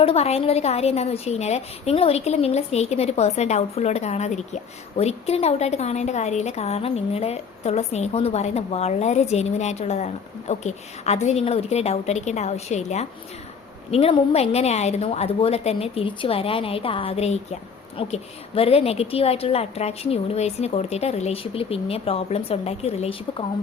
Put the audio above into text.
പറയാനുള്ളൊരു കാര്യം എന്താണെന്ന് വെച്ച് കഴിഞ്ഞാൽ, നിങ്ങൾ ഒരിക്കലും നിങ്ങളെ സ്നേഹിക്കുന്ന ഒരു പേഴ്സണെ ഡൗട്ട്ഫുള്ളോട് കാണാതിരിക്കുക. ഒരിക്കലും ഡൗട്ടായിട്ട് കാണേണ്ട കാര്യമില്ല. കാരണം നിങ്ങളെ സ്നേഹം എന്ന് പറയുന്നത് വളരെ ജെന്യുവൻ ആയിട്ടുള്ളതാണ്. ഓക്കെ, അതിൽ നിങ്ങൾ ഒരിക്കലും ഡൗട്ട് അടിക്കേണ്ട ആവശ്യമില്ല. നിങ്ങൾ മുമ്പ് എങ്ങനെയായിരുന്നു അതുപോലെ തന്നെ തിരിച്ചു വരാനായിട്ട് ആഗ്രഹിക്കുക. ഓക്കെ, വെറുതെ നെഗറ്റീവായിട്ടുള്ള അട്രാക്ഷൻ യൂണിവേഴ്സിന് കൊടുത്തിട്ട് റിലേഷൻഷിപ്പിൽ പിന്നെ പ്രോബ്ലംസ് ഉണ്ടാക്കി റിലേഷൻഷിപ്പ്.